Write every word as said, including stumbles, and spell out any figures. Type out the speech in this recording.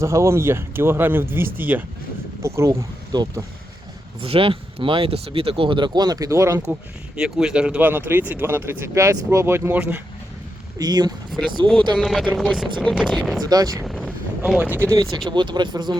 Загалом є, кілограмів двісті є по кругу. Тобто вже маєте собі такого дракона під оранку, якусь навіть два на тридцять, два на тридцять п'ять спробувати можна. Їм фрезу там на метр вісімдесят, ну такі задачі. О, тільки дивіться, якщо будете брати фрезу.